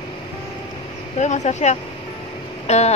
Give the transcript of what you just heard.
Tapi Mas Arsya,